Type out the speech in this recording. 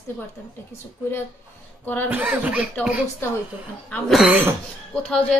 পারতাম, একটা কিছু করার মতো যদি একটা অবস্থা হইতো, আমরা কোথাও যে।